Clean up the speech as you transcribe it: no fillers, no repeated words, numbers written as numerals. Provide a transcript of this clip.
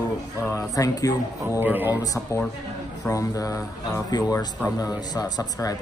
Thank you for all the support from the viewers, from the subscribers.